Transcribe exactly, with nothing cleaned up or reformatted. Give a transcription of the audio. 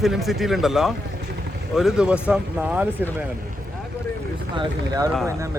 Film സിറ്റിയിലുണ്ടല്ലോ, ഒരു ദിവസം നാല് സിനിമ ഞാൻ കണ്ടിട്ടുണ്ട്. രാവിലെ.